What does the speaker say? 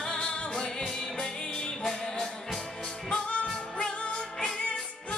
Highway, baby. Our road is.